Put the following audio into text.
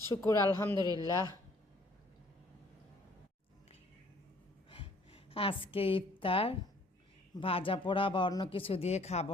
শুকুর আলহামদুলিল্লাহ। আজকে ইফতার ভাজা পোড়া বা অন্য কিছু দিয়ে খাবো।